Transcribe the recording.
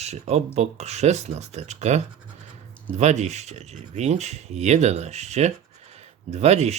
3 obok, szesnasteczka, 29, 11, 20.